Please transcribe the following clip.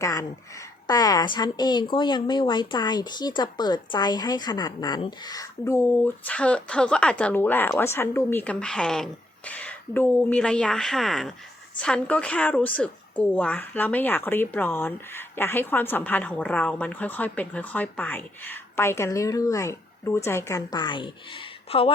กัน แต่ฉันเองก็ยังไม่ไว้ใจที่จะเปิดใจให้ขนาดนั้น ดูเธอก็อาจจะรู้แหละว่าฉันดูมีกำแพง ดูมีระยะห่าง ฉันก็แค่รู้สึกกลัวแล้วไม่อยากรีบร้อน อยากให้ความสัมพันธ์ของเรามันค่อยๆเป็นค่อยๆไป ไปกันเรื่อยๆ ดูใจกันไป เพราะว่า